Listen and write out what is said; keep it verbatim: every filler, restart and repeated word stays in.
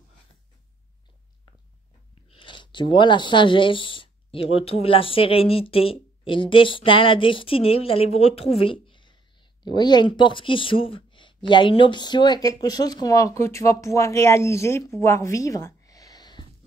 Tu vois, la sagesse, il retrouve la sérénité et le destin, la destinée, vous allez vous retrouver. Tu vois, il y a une porte qui s'ouvre, il y a une option, il y a quelque chose qu'on va, que tu vas pouvoir réaliser, pouvoir vivre.